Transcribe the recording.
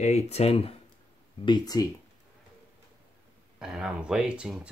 A10BT, and I'm waiting to